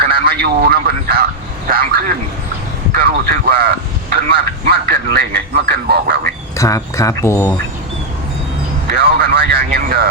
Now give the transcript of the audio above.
ขนาดมาอยู่นำเพิ่นสามคืน ก็รู้สึกว่าเพิ่นมาเกริ่นเลยไหม มาเกริ่นบอกแล้วไหม ครับ ครับปู่ เดี๋ยวกันว่าอยากเห็นก็